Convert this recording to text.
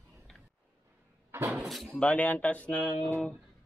Bale, ang taas ng